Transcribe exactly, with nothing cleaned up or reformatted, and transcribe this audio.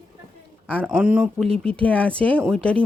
আর অন্য পুলি পিঠে আছে ওইটারই।